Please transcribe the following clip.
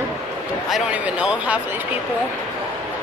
I don't even know half of these people.